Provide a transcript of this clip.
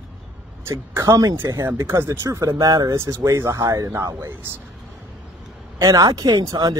to coming to him, because the truth of the matter is his ways are higher than our ways. And I came to understand.